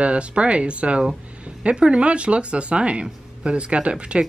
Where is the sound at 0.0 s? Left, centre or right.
Right.